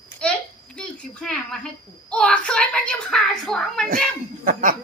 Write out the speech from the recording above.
X25 มาให้ปู่ออกเคยมันจะผ่าสองมันเล่ม